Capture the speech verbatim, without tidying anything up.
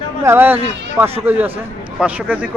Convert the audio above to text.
মেলায় আছে, পাঁচশো কেজি আছে। পাঁচশো কেজি।